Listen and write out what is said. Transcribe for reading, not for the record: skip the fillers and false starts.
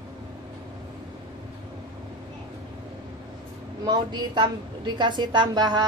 Mau dikasih tambahan.